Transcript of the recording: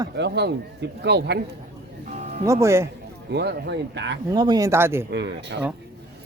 แล้วห้อง 19,000 งัวบ่เอ หัวห้อยตา งัวบ่เห็นตาติ อืมครับ อ๋อ